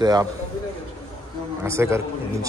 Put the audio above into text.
आप ऐसे करके नीचे।